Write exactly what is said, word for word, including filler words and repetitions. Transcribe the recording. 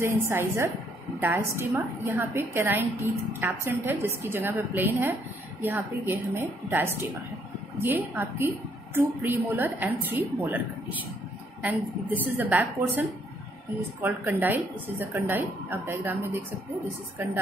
Incisor diastema, यहाँ पे canine teeth absent है जिसकी जगह पे प्लेन है, यहाँ पे ये हमें डायस्टेमा है। ये आपकी two premolar and three molar condition. And this is the back portion, is called condyle. This is the condyle, आप डायग्राम में देख सकते हो, this is condyle.